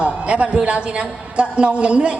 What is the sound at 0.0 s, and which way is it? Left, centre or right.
Speech, right.